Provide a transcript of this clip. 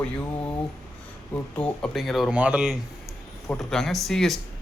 U2 அப்படிங்கிற ஒரு model போட்டிருக்காங்க. சிஎஸ்.